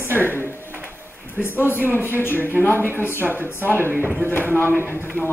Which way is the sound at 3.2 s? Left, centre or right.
Right.